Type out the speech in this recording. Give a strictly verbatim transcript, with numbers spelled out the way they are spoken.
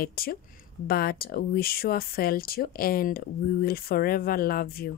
You, but we sure felt you and we will forever love you.